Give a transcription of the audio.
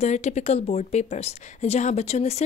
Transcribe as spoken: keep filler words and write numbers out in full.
Typical board papers, जहां बच्चों ने।